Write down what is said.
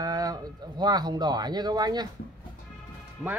Hoa hồng đỏ nhé các bác nhé. Mã.